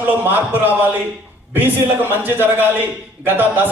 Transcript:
మార్పు రావాలి, బీసీలకు మంచి జరగాలి. గత